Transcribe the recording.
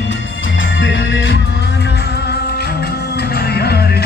दिल ने माना यार।